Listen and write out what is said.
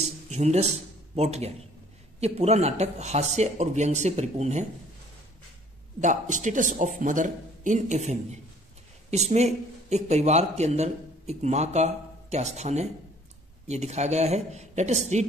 Humorous portrayal. ये पूरा नाटक हास्य और व्यंग से परिपूर्ण है। The status of mother in a family, इसमें एक परिवार के अंदर एक माँ का क्या स्थान है, ये दिखाया गया है। Let us read.